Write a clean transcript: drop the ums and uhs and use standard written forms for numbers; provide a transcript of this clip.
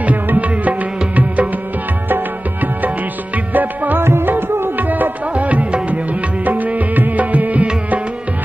آؤندی نہیں۔ عشق دے پانی ڈونگھے تاری آؤندی نہیں۔